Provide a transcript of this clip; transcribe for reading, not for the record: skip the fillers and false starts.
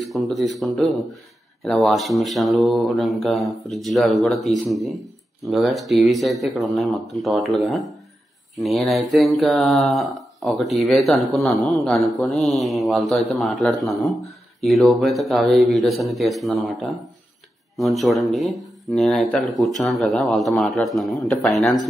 తీసుకుంటూ తీసుకుంటూ ఇలా వాషింగ్ మిషన్లు ఇంకా ఫ్రిడ్జ్లు అవి కూడా తీసింది. ఇంకా టీవీస్ అయితే ఇక్కడ ఉన్నాయి మొత్తం టోటల్గా. నేనైతే ఇంకా ఒక టీవీ అయితే అనుకున్నాను, ఇంకా అనుకొని వాళ్ళతో అయితే మాట్లాడుతున్నాను. ఈ లోపు అయితే కావ్య ఈ వీడియోస్ అన్ని తీస్తుంది అనమాట. చూడండి, నేనైతే అక్కడ కూర్చున్నాను కదా, వాళ్ళతో మాట్లాడుతున్నాను. అంటే ఫైనాన్స్.